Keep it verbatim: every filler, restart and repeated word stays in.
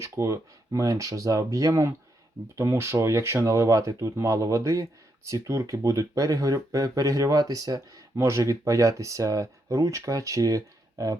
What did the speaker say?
Меншу за об'ємом, тому що якщо наливати тут мало води, ці турки будуть перегріватися, може відпаятися ручка чи е,